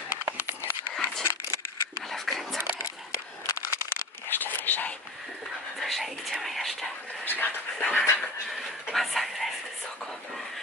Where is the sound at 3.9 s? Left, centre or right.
Left.